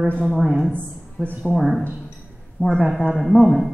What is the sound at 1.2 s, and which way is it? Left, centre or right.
Speech, left.